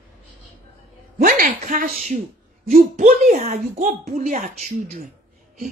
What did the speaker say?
When I catch you, you bully her, you go bully her children.